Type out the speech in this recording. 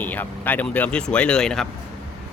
นี่ครับได้เดิมๆสวยๆเลยนะครับ